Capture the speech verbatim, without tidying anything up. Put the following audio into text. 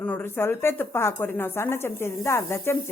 ನೋಡ್ರಿ, ಸ್ವಲ್ಪ ತುಪ್ಪ ಹಾಕೋರಿ ನಾವು ಸಣ್ಣ ಚಮಚದಿಂದ ಅರ್ಧ ಚಮಚ.